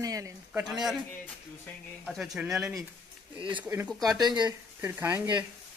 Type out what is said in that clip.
कटने वाले, अच्छा छिलने वाले नहीं, इसको इनको काटेंगे फिर खाएंगे।